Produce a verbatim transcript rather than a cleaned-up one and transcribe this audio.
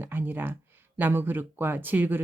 아니라. 나무 그릇과 질그릇.